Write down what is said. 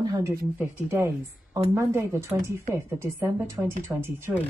150 days, on Monday the 25th of December 2023.